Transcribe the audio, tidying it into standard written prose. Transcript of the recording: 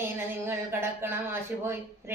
നിങ്ങൾ കടക്കണമാശു പോയി.